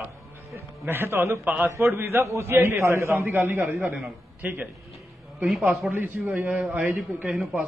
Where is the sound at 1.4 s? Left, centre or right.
Right.